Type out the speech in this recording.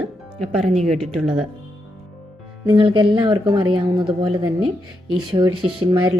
പറഞ്ഞു കേട്ടിട്ടുള്ളത്. നിങ്ങൾക്കെല്ലാവർക്കും അറിയാവുന്നതുപോലെ തന്നെ ഈശോയുടെ ശിഷ്യന്മാരിൽ